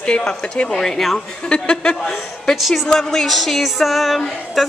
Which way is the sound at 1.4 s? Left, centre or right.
Centre.